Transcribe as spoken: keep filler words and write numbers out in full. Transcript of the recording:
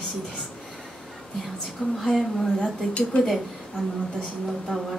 しいです。で、時間も早いもので、あといっきょくであの私の歌を終わ